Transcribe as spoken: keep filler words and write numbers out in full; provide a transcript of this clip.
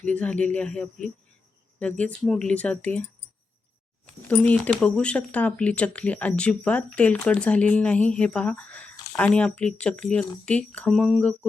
झालेली आहे आपली, लगेच मोडली जाते. तुम्ही इथे बघू शकता आपली चकली अजिबात तेलकट झालेली नाही, हे पहा. आणि आपली चकली अगदी खमंग.